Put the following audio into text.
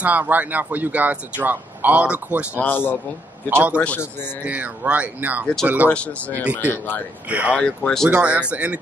Time right now for you guys to drop all the questions. All of them. Get your questions in right now. Get your questions in, man. Like, get all your questions. We're gonna answer anything.